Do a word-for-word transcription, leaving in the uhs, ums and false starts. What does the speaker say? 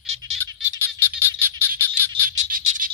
(no speech)